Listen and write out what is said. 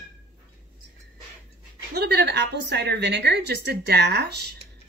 A little bit of apple cider vinegar, just a dash.